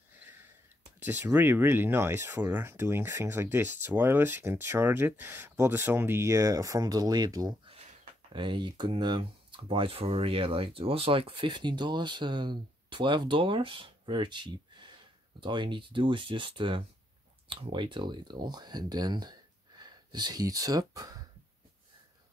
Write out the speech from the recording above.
It is really, really nice for doing things like this. It's wireless, you can charge it. I bought this on the from the Lidl. You can buy it for, yeah, like it was like $15, $12, very cheap. But all you need to do is just wait a little, and then this heats up.